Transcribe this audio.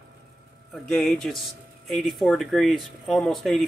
A gauge, it's 84 degrees, almost